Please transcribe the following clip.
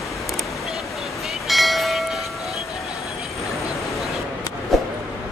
(no speech)